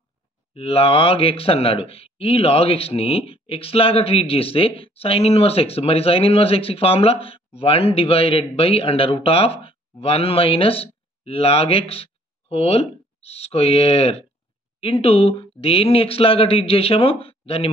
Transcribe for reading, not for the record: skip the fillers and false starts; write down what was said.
Log x అన్నాడు. ఈ log ఎక్స్ని X లాగా ట్రీట్ చేస్తే sine inverse X. మరి sine inverse X formula 1 divided by under root of 1 minus log x whole square into దేన్ని X లాగా treat చేసామో దాన్ని.